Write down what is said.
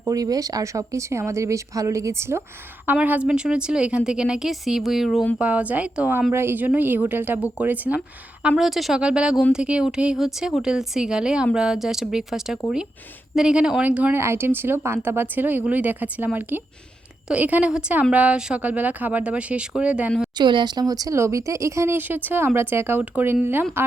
পরিবেশ আর সব কিছুই আমাদের বেশ ভালো লেগেছিল। আমার হাজব্যান্ড শুনেছিল এখান থেকে নাকি C view room পাওয়া যায়, তো আমরা এই জন্যই এই হোটেলটা বুক করেছিলাম। আমরা হচ্ছে সকালবেলা ঘুম থেকে উঠেই হচ্ছে হোটেল সিগালে আমরা জাস্ট ব্রেকফাস্টটা করি। দেন এখানে অনেক ধরনের আইটেম ছিল, পান্তা ভাত ছিল, এগুলোই দেখাচ্ছিলাম আর কি। তো এখানে হচ্ছে আমরা সকালবেলা খাবার দাবার শেষ করে দেন চলে আসলাম হচ্ছে লবিতে। এখানে এসে হচ্ছে আমরা চেক আউট করে নিলাম। আর